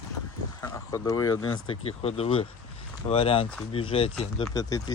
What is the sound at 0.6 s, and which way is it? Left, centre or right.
Speech, centre.